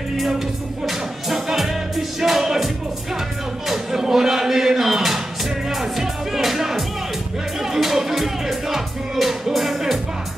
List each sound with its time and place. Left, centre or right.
0.8 s music: centre
3.6 s a sound: centre
5.8 s music: centre